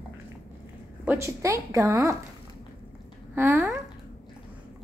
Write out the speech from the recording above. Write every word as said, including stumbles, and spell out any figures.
What you think, Gump? Huh?